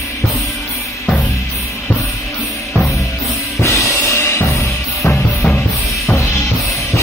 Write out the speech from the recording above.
(no speech)